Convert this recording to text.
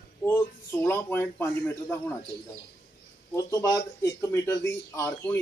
اوہ 16.5 میٹر دا ہونا چاہیدا وا۔ اس توں بعد 1 میٹر دی آرک ہونی۔